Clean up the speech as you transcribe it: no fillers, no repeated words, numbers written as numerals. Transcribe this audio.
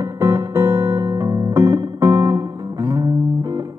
(no speech)